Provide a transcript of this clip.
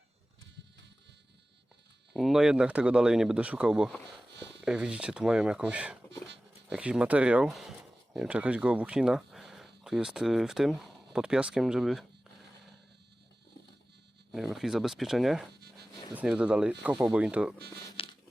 No jednak tego dalej nie będę szukał, bo jak widzicie, tu mają jakiś materiał. Nie wiem, czy jakaś gołowłóknina. Tu jest w tym, pod piaskiem, żeby, nie wiem, jakieś zabezpieczenie. Więc nie będę dalej kopał, bo im to